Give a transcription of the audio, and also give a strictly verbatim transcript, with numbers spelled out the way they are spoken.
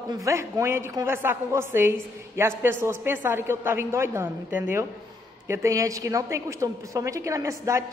Com vergonha de conversar com vocês e as pessoas pensarem que eu tava endoidando, entendeu? Porque tem gente que não tem costume, principalmente aqui na minha cidade.